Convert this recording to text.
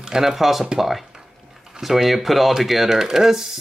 And a power supply. So when you put it all together, it's